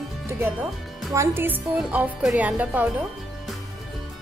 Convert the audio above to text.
Together. 1 teaspoon of coriander powder.